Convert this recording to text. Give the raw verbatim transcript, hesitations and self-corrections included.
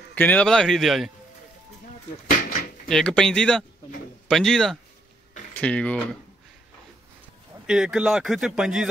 किन्ने दा भला खरीदेआ जी? इक पैंती दा, पंजी दा, ठीक हो गया। एक लख ते पंजी।